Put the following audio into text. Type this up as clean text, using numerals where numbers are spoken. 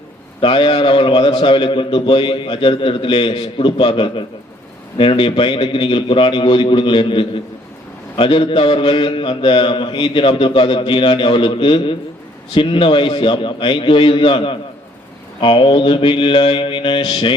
தாயார் அவர்கள் மதரசாவிலே கொண்டு போய் ஹஜரத் இடத்திலே கொடுப்பார்கள், என்னுடைய பையனுக்கு நீங்கள் குர்ஆனை ஓதி கொடுங்கள் என்று. ஹஜரத் அவர்கள் அந்த முஹியுத்தீன் அப்துல் காதர் ஜீலானி அவர்களுக்கு சின்ன வயசு, 5 வயது தான். அஊது பில்லாஹி மினஷ்.